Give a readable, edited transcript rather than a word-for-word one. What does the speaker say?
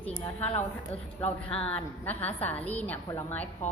จริงๆแล้วถ้าเราทานนะคะ สาลี่เนี่ยผลไม้พ